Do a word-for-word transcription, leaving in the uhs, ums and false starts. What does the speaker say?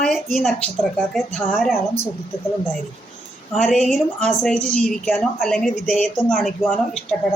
ഈ നക്ഷത്രക്കാർക്ക് ധാരാളം സുഹൃത്തുക്കളുണ്ടായിരിക്കും. ആരെങ്കിലും ആശ്രയിച്ച് ജീവിക്കാനോ അല്ലെങ്കിൽ വിധേയത്വം കാണിക്കുവാനോ ഇഷ്ടപ്പെടാ.